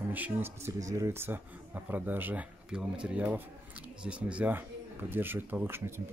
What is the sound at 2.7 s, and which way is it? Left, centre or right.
Speech, centre.